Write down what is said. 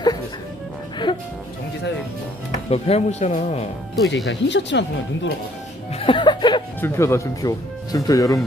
정지 사유인 거. 너 폐알못이잖아. 또 이제 그냥 흰 셔츠만 보면 눈 돌아가. 준표다, 준표. 준표 여름.